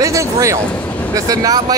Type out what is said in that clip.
This is real. This is not like